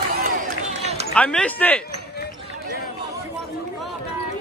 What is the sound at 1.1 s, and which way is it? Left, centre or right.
Speech, centre.